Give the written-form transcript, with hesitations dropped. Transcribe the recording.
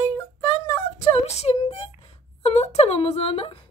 Ben ne yapacağım şimdi? Ama tamam o zaman ben.